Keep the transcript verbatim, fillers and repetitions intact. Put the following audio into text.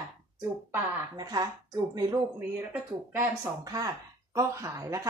จูบปากนะคะ จูบในลูกนี้แล้วก็จูบแก้มสองข้างก็หายแล้วค่ะ